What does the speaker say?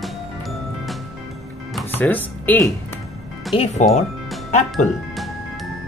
This is A. A for apple.